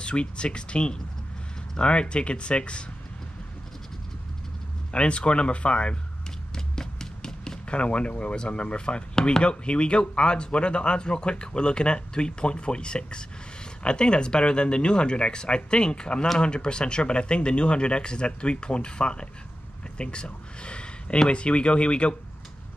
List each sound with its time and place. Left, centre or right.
0.0 s speech: left
4.9 s speech: left
6.5 s a sound: centre
9.4 s speech: left